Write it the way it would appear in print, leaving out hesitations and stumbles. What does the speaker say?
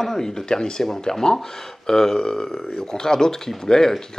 ils le ternissaient volontairement, et au contraire d'autres qui